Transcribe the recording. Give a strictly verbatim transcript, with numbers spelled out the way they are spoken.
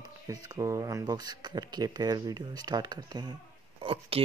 इसको अनबॉक्स करके फिर वीडियो स्टार्ट करते हैं। ओके।